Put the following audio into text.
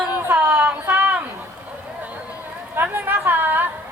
งสองสาม แป๊บนึงนะคะ